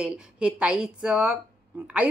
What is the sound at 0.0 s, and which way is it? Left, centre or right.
Speech, centre.